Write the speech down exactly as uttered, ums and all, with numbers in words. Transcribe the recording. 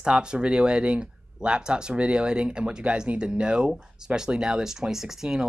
Desktops for video editing, laptops for video editing, and what you guys need to know, especially now that it's twenty sixteen.